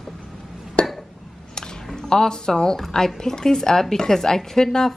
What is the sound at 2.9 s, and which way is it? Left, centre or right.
A woman's voice, centre.